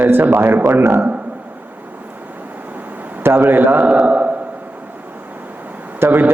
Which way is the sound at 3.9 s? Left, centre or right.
Right.